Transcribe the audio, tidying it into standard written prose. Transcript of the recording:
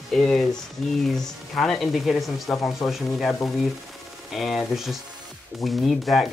is he's kind of indicated some stuff on social media, I believe, and there's just, we need that.